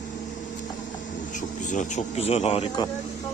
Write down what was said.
Çok güzel, çok güzel, harika.